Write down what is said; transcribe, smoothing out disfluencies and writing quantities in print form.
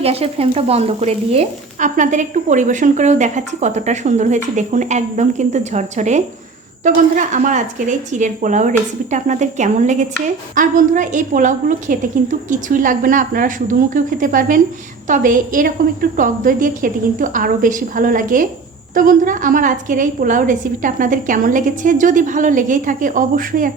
গ্যাসের ফ্লেমটা বন্ধ করে দিয়ে আপনাদের একটু পরিবেশন করেও দেখাচ্ছি কতটা সুন্দর হয়েছে। দেখুন একদম কিন্তু ঝরঝরে। তো বন্ধুরা, আমার আজকের এই চিড়ের পোলাওয়ের রেসিপিটা আপনাদের কেমন লেগেছে? আর বন্ধুরা, এই পোলাওগুলো খেতে কিন্তু কিছুই লাগবে না, আপনারা শুধু মুখেও খেতে পারবেন। তবে এরকম একটু টক দই দিয়ে খেতে কিন্তু আরও বেশি ভালো লাগে। তো বন্ধুরা, আমার আজকের এই পোলাও রেসিপিটা আপনাদের কেমন লেগেছে? যদি ভালো লেগেই থাকে অবশ্যই।